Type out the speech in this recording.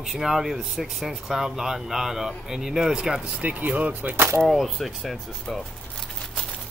Functionality of the 6th Sense Cloud 99 up. And you know it's got the sticky hooks like all of 6th Sense's stuff.